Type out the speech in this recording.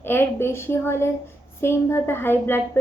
এর বেশি হলে সেমভাবে হাই ব্লাড।